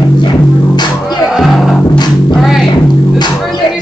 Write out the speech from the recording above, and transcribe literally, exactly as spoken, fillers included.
Uh, all right. This is the first thing you.